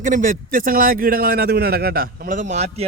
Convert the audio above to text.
വ്യത്യസ്തങ്ങളായ കീടങ്ങൾ അതിനകത്ത് വീണ് കിടക്കണം കേട്ടോ. നമ്മളത് മാറ്റി.